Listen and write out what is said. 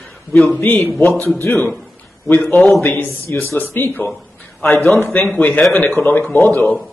Will be what to do with all these useless people. I don't think we have an economic model.